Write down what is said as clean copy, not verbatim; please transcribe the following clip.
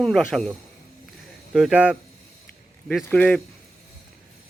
রসালো। তো এটা বিশেষ করে।